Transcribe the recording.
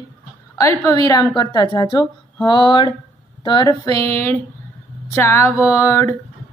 અલ્પવિરામ કરતા જાજો. હળ, તરફેણ, ચાવડ.